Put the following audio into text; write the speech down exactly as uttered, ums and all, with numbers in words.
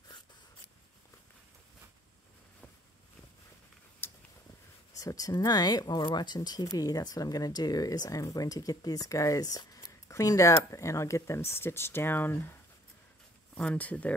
So tonight, while we're watching T V, that's what I'm gonna do, is I'm going to get these guys cleaned up and I'll get them stitched down onto their